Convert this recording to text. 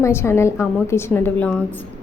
My channel Ammu kitchen and vlogs.